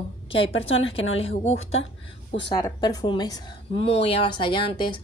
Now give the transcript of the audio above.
Que hay personas que no les gusta usar perfumes muy avasallantes.